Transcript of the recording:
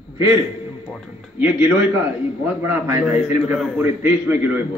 फिर इम्पोर्टेंट। ये गिलोय का ये बहुत बड़ा फायदा है, इसलिए मैं कहता हूँ पूरे देश में गिलोय।